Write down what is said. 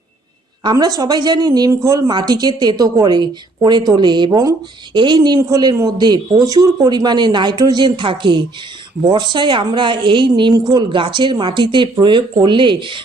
আমরা সবাই জানি নিমখোল মাটিকে তেতো করে করে তোলে এবং এই নিমখোলের মধ্যে প্রচুর পরিমাণে নাইট্রোজেন থাকে। বর্ষায় আমরা এই নিমখোল গাছের মাটিতে প্রয়োগ করলে